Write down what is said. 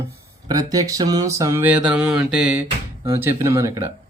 ప్రత్యక్షము సంవేదనము అంటే చెప్పిన మనం ఇక్కడ.